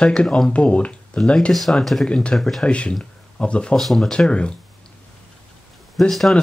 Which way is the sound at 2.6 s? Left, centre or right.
Centre.